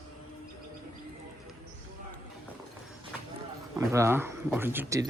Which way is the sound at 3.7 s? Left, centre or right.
Centre.